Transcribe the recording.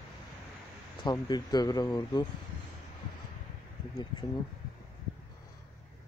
Tam bir dövrə vurduq. Yekunu.